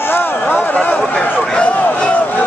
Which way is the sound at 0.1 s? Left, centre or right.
Left.